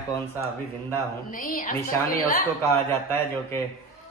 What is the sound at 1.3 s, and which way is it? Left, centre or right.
A woman's voice, left.